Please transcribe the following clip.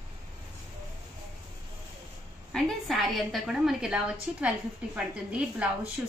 అంటే శారీ అంతా కూడా మనకి ఇలా వచ్చి 1250 పడుతుంది. బ్లౌజ్.